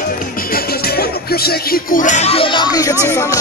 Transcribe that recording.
Μόνο ποιος έχει κουράγιο να μην.